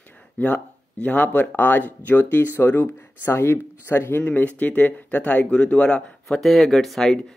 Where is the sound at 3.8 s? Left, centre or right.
Left.